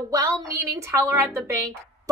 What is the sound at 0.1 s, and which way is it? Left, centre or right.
A woman's voice, right.